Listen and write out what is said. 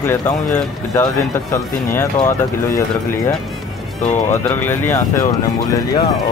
लेता हूँ, ये ज़्यादा दिन तक चलती नहीं है, तो आधा किलो ये अदरक लिया है। तो अदरक ले लिया यहाँ से और नींबू ले लिया।